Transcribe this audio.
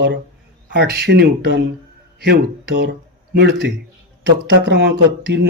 800 Newton हे उत्तर मिळते. तक्ता क्रमांक 3.